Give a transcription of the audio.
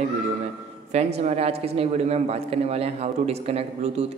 Video में। Friends, हमारे आज के इस नई वीडियो में हम बात करने वाले हैं how to disconnect Bluetooth.